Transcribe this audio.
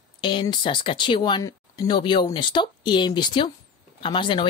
En Saskatchewan no vio un stop y embistió a más de